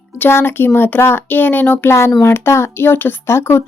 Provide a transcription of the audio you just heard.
ಜಾನಕಿ ಮಾತ್ರ ಏನೇನೋ ಪ್ಲಾನ್ ಮಾಡ್ತಾ ಯೋಚಿಸ್ತಾ.